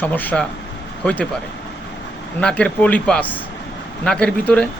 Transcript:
সমস্যা হইতে পারে। নাকের পলিপাস, নাকের ভিতরে।